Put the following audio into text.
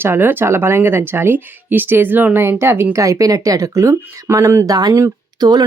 చాలా బలంగా దంచాలి. ఈ స్టేజ్లో ఉన్నాయంటే అవి ఇంకా అయిపోయినట్టే అటుకులు. మనం ధాన్యం తోలు.